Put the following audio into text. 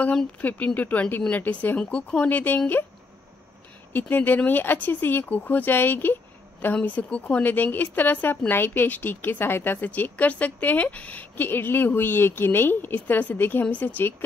हम 15 to 20 minute इसे हम कुक होने देंगे। इतने देर में ये अच्छे से ये कुक हो जाएगी, तो हम इसे कुक होने देंगे। इस तरह से आप नाइफ या स्टिक की सहायता से चेक कर सकते हैं कि इडली हुई है कि नहीं। इस तरह से देखिए हम इसे चेक।